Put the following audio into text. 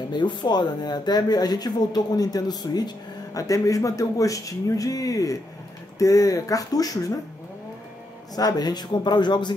É meio foda, né? Até a gente voltou com o Nintendo Switch, até mesmo a ter o gostinho de ter cartuchos, né? Sabe, a gente comprar os jogos em